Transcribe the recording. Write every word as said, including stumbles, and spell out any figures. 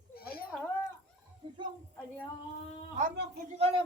અલ્યા હા, શું? અલ્યા. આમાં ખુશી કરે.